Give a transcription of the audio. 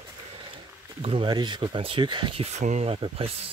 Grumari jusqu'au pain de sucre, qui font à peu près